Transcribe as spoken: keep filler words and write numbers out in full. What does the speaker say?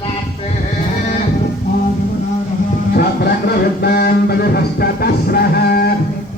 క్షత్రగ్రవిద్వాన్ బలిభశ్చ తస్రః.